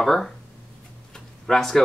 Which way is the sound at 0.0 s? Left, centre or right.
Centre.